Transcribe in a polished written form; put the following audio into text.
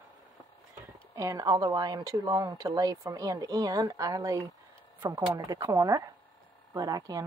And although I am too long to lay from end to end, I lay from corner to corner, but I can